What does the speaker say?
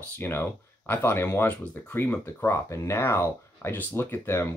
You know, I thought Amouage was the cream of the crop, and now I just look at them.